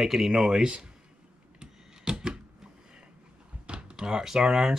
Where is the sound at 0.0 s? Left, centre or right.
Centre.